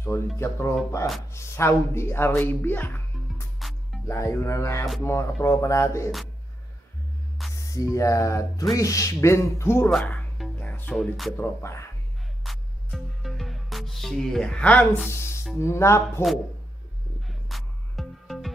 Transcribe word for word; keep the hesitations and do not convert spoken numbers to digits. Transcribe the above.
Solid katropa. Saudi Arabia. Layo na naabot mga katropa natin. Si uh, Trish Ventura. Na solid katropa. Si Hans Napo.